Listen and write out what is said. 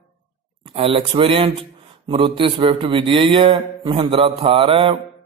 LX variant, Maruti Swift VDI ہے، مہندرا تھار ہے۔